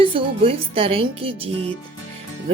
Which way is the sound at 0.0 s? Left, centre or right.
Right.